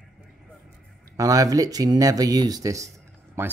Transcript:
And I've literally never used this.